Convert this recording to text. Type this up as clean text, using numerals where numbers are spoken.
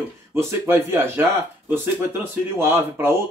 Você que vai viajar, você que vai transferir uma ave para